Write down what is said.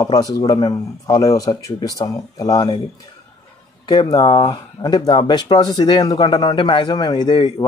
Process కూడా మేము follow అయ్యి ఒకసారి చూపిస్తాము ఎలా అనేది. ఓకే, అంటే బెస్ట్ ప్రాసెస్ ఇదే ఎందుకంటున్నాం అంటే మ్యాక్సిమం మేము ఇదే.